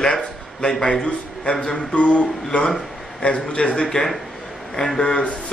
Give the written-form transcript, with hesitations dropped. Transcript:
Labs like Byju's helps them to learn as much as they can, and